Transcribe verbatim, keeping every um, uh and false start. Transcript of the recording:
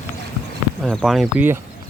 અને પાણી પીએ.